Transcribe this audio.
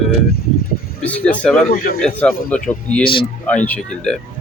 Bisiklet seven etrafımda çok, yeğenim aynı şekilde.